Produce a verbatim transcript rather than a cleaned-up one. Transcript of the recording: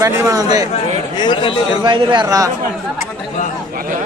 అంతే ఇరవై ఐదు రూపాయలు రా.